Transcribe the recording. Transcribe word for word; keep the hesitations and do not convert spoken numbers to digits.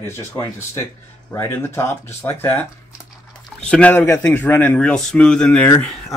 It's just going to stick right in the top, just like that. So now that we've got things running real smooth in there,